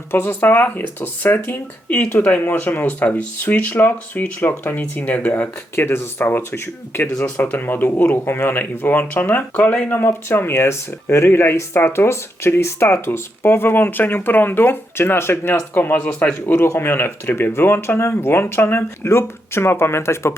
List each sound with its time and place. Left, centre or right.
0.1 s speech: left
3.4 s speech: left
4.8 s speech: left
5.7 s speech: left
7.3 s speech: left
16.0 s speech: centre
16.7 s speech: left